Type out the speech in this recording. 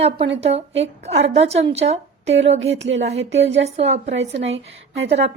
आपण इथं एक अर्धा चमचा तेल घेतलेलं आहे. तेल जास्त वापरायचं नाही, नाहीतर.